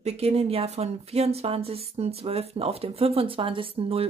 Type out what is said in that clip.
Beginnen ja von 24.12. auf den 25. 0